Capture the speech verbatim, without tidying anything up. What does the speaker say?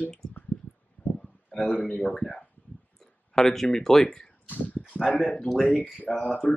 Um, and I live in New York now. How did you meet Blake? I met Blake uh, through